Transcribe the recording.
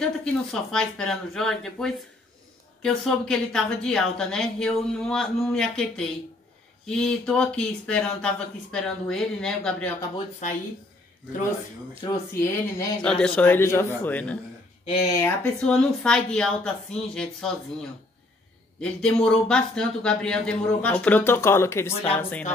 Tanto aqui no sofá esperando o Jorge, depois que eu soube que ele tava de alta, né? Eu não me aquietei. E tô aqui esperando, tava aqui esperando ele, né? O Gabriel acabou de sair. Trouxe ele, né? Só deixou ele e já foi, né? É, a pessoa não sai de alta assim, gente, sozinho. Ele demorou bastante, o Gabriel demorou bastante. É o protocolo que eles fazem, né?